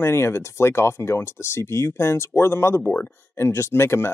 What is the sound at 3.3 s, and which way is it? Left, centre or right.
Speech, left.